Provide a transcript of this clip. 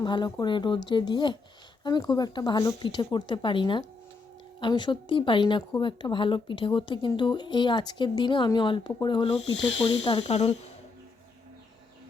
ভালো করে রোদ্রে দিয়ে। আমি খুব একটা ভালো পিঠে করতে পারি না, আমি সত্যিই পারি না খুব একটা ভালো পিঠে করতে, কিন্তু এই আজকের দিনে আমি অল্প করে হলেও পিঠে করি, তার কারণ।